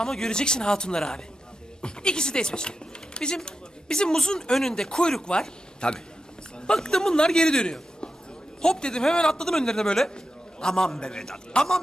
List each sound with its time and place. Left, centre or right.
0.0 s speech: centre